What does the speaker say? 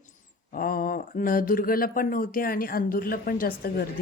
नळदुर्गला पण नव्हती आणि अंदूरला पण जास्त गर्दी.